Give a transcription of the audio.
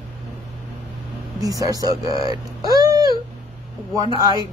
These are so good. Ooh! One eye.